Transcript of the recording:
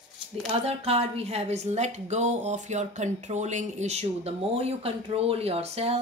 The other card we have is let go of your controlling issue. The more you control yourself,